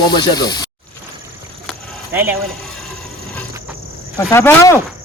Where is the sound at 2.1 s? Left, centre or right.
Centre.